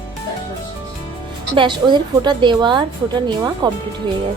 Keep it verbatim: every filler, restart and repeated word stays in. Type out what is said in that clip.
ব্যাস, ওদের ফোঁটা দেওয়া আর ফোঁটা নেওয়া কমপ্লিট হয়ে গেছে।